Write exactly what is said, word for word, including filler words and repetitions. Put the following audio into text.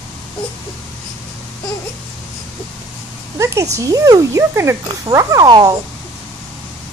Look at you. You're gonna crawl.